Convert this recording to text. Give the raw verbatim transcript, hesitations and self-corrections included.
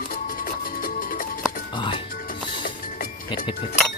โอ้ย เผ็ดเผ็ดเผ็ด